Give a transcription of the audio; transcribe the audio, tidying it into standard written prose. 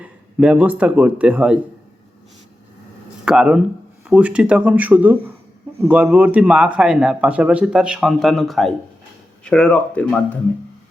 ব্যবস্থা করতে হয়, কারণ পুষ্টি তখন শুধু গর্ভবতী মা খায় না, পাশাপাশি তার সন্তানও খায়, সেটা রক্তের মাধ্যমে।